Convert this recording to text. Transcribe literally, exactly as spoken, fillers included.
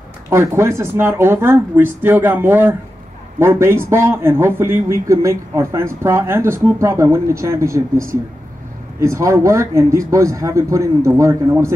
Our quest is not over. We still got more, more baseball, and hopefully we could make our fans proud and the school proud by winning the championship this year. It's hard work, and these boys have been putting in the work, and I want to say.